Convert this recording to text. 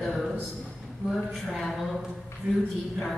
Those who have traveled through deep dark.